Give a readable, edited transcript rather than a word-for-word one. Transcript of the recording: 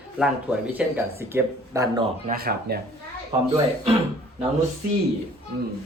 ล้างถ้วยวิเช่นกันสิเก็บด้านนอกนะครับเนี่ยพร้อมด้วย น้องนุชซี่